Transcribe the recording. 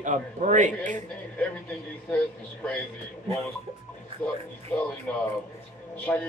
A break. Everything you said is crazy. Bullshit. He's selling.